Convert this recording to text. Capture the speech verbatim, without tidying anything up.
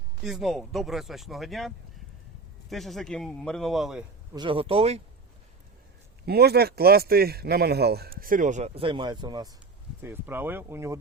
І знову доброго смачного дня. Той шашлик, який маринували, вже готовий. Можна класти на мангал. Сережа займається у нас цією справою. У нього.